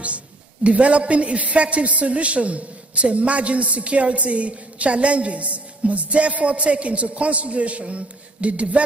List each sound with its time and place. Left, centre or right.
0.7 s a woman's voice: right